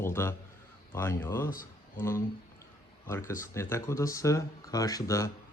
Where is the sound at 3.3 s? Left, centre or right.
Centre.